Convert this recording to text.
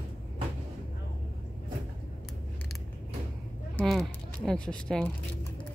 Interesting.